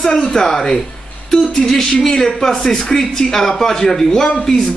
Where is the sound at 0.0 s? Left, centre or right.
Centre.